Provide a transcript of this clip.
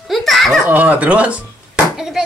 Oh, terus? Kita.